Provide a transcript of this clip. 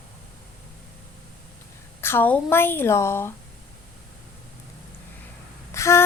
เขาไม่หล่อ ถ้า